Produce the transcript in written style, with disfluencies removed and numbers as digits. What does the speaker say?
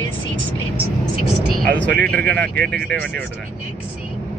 அது சொல்லிட்டு இருக்க, நான் கேட்டுக்கிட்டே வண்டி ஓட்டுறேன்.